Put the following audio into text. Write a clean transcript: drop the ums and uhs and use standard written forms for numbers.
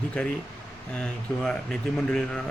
अधिकारी किंवा नेतेमंडळींना.